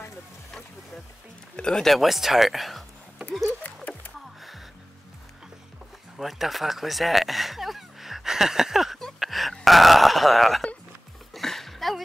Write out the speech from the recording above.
Ooh, that was tart. What the fuck was that? Ah. That was.